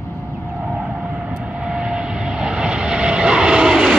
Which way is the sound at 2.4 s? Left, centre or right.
Centre.